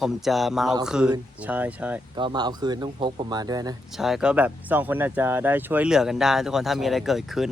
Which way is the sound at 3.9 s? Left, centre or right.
Centre.